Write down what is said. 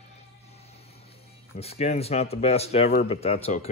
The skin's not the best ever, but that's okay.